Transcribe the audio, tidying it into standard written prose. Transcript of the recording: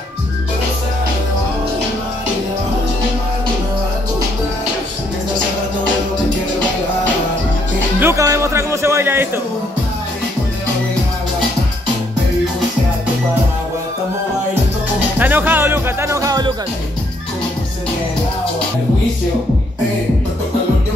Lucas va a demostrar cómo se baila esto. Está enojado Lucas, está enojado Lucas.